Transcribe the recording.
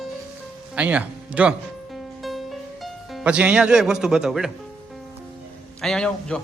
અહીંયા જો, પછી અહીંયા જો એક વસ્તુ બતાવું બેટા, અહીંયા જો.